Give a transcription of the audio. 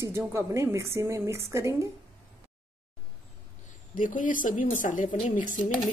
चीज़ों को अपने मिक्सी में मिक्स करेंगे। देखो ये सभी मसाले अपने मिक्सी में।